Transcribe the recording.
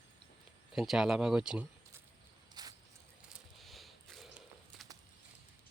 కానీ చాలా బాగా వచ్చినాయి.